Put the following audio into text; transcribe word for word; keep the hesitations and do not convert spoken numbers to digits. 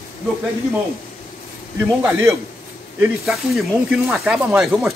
Meu pé de limão. Limão galego. Ele está com limão que não acaba mais. Vou mostrar.